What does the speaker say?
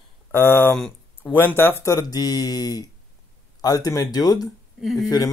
Went after the Ultimate Dude, if you